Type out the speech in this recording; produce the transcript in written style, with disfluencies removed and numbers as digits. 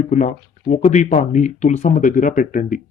వైపులా ఒక దీపాన్ని తులసమ్మ దగ్గర పెట్టండి.